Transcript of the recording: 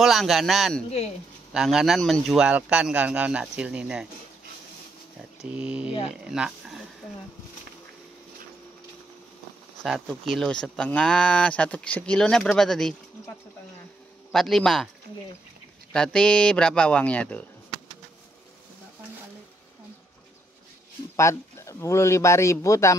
Oh, langganan. Nggih. Langganan menjualkan kawan-kawan Acil ini. Jadi Iya. Nak 1,5 kilo, satu sekilonya berapa tadi? 4,5. 45. Nggih. Berarti berapa uangnya itu? 8 kali 45.000 tambah.